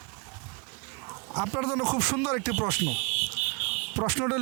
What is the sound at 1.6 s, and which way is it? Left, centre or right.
Speech, centre.